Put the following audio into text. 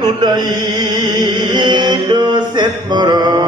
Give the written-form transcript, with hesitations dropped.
Doy doo seen moroom.